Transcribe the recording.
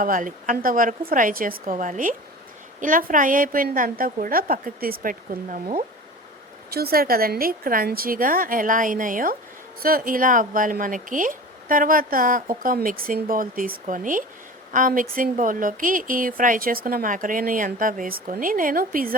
కావాలి, అంతవరకు ఫ్రై చేసుకోవాలి. ఇలా ఫ్రై అయిపోయిందంతా కూడా పక్కకు తీసి పెట్టుకుందాము. చూసారు కదండి క్రంచీగా ఎలా అయినాయో. సో ఇలా అవ్వాలి మనకి. తర్వాత ఒక మిక్సింగ్ బౌల్ తీసుకొని ఆ మిక్సింగ్ బౌల్లోకి ఈ ఫ్రై చేసుకున్న మ్యాకరోనీ అంతా వేసుకొని నేను పిజ్జా